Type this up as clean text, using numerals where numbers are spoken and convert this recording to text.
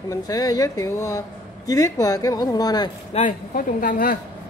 Mình sẽ giới thiệu chi tiết về cái mẫu thùng loa này. Đây, khối trung tâm ha.